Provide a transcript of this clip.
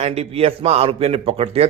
એનડીપીએસમાં આરોપીઓને પકડતી.